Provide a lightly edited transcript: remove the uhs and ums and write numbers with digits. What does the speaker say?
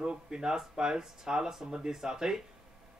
रोग, पिनास, पाइल्स, छाला सम्बन्धी साथै।